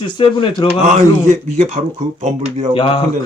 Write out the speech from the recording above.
7에 들어가는 아, 이게 바로 그 범블비라고 야,